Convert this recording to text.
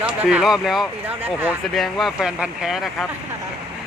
สี่รอบแล้ว สี่รอบแล้ว โอ้โห แสดงว่าแฟนพันธ์แท้นะครับ